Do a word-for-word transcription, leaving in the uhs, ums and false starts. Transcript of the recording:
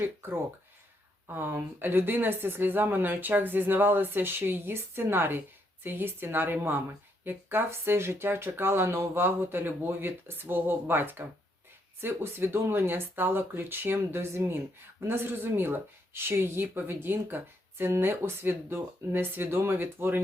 Крок. Ам, Людина зі сльозами на очах зізнавалася, що її сценарій — це її сценарій мами, яка все життя чекала на увагу та любов від свого батька. Це усвідомлення стало ключем до змін. Вона зрозуміла, що її поведінка — це не усвідо... несвідоме відтворення.